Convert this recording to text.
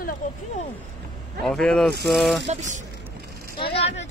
Afiyet olsun. Babiş.